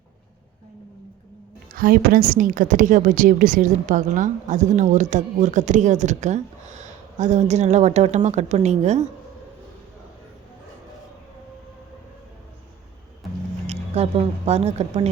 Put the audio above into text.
Hi friends, நீங்கள் கத்திரிக்காய் பஜ்ஜி எப்படி செய்கிறதுன்னு பார்க்கலாம். அதுக்கு நான் ஒரு கத்திரிக்காய் எடுத்துருக்கேன். அதை வந்து நல்லா வட்ட வட்டமாக கட் பண்ணிங்க. பாருங்கள், கட் பண்ணி.